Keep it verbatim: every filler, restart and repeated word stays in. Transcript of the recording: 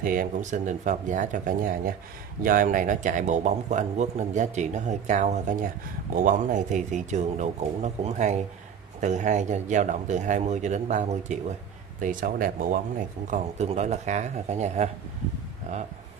Thì em cũng xin định phòng giá cho cả nhà nha. Do em này nó chạy bộ bóng của Anh Quốc nên giá trị nó hơi cao hơn cả nhà. Bộ bóng này thì thị trường đồ cũ nó cũng hay từ hai cho dao động từ hai mươi cho đến ba mươi triệu rồi. Thì xấu đẹp bộ bóng này cũng còn tương đối là khá ha cả nhà ha. Đó.